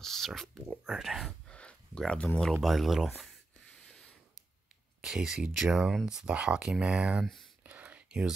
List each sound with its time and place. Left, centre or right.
0.0 s speech: centre
1.5 s a sound: centre
2.1 s speech: centre
2.6 s speech: centre
3.6 s writing: centre
5.0 s speech: centre
7.6 s a sound: right